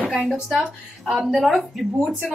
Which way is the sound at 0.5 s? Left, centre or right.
Centre.